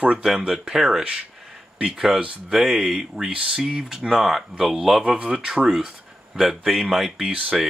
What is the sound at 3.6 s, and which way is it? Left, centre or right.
Speech, centre.